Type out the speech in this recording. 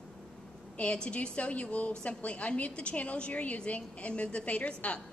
And to do so, you will simply unmute the channels you're using and move the faders up.